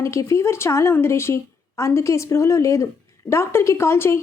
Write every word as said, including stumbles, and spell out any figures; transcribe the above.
దానికి ఫీవర్ చాలా ఉంది రిషి, అందుకే స్పృహలో లేదు. డాక్టర్కి కాల్ చేయి.